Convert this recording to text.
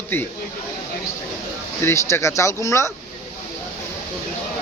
30 টাকা। চাল কুমড়া?